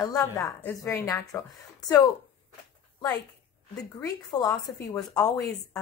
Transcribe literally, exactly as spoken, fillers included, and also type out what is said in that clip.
I love Yeah. that. It's very natural. So, like, the Greek philosophy was always.